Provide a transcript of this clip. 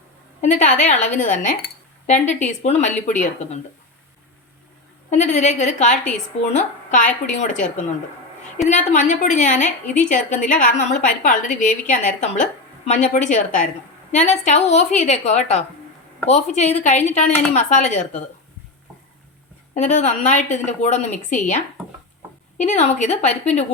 എന്നിട്ട് അതേ അളവിന് തന്നെ 2 ടീസ്പൂൺ മല്ലിപ്പൊടി ചേർക്കുന്നുണ്ട്. എന്നിട്ട് ഇതിലേക്ക് ഒരു 1/4 ടീസ്പൂണ് കായപ്പൊടിയും കൂടെ ചേർക്കുന്നുണ്ട്. ഇതിനകത്ത് മഞ്ഞൾപ്പൊടി ഞാൻ ഇതിൽ ചേർക്കുന്നില്ല, കാരണം നമ്മൾ പരിപ്പ് ആൾറെഡി വേവിക്കാൻ നേരത്തെ നമ്മൾ മഞ്ഞൾപ്പൊടി ചേർത്തായിരുന്നു. ഞാൻ സ്റ്റൗ ഓഫ് ചെയ്തേക്കോ കേട്ടോ. ഓഫ് ചെയ്ത് കഴിഞ്ഞിട്ടാണ് ഞാൻ ഈ മസാല ചേർത്തത്. എന്നിട്ട് നന്നായിട്ട് ഇതിന്റെ കൂടെ ഒന്ന് മിക്സ് ചെയ്യാം. ഇനി നമുക്കിത് പരിപ്പിന്റെ